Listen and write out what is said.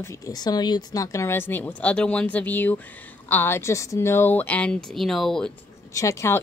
Some of you, it's not going to resonate with other ones of you. Just know and, you know, check out.